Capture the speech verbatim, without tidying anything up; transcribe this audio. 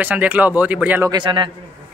Location देख लो, बहुत ही बढ़िया लोकेशन है।